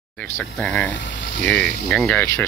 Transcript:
देख सकते हैं ये गंगा एक्सप्रेस।